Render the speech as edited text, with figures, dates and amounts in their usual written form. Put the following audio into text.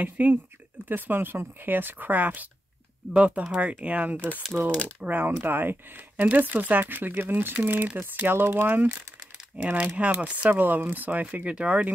I think this one's from KSCrafts, both the heart and this little round die. And this was actually given to me, this yellow one. And I have several of them, so I figured they're already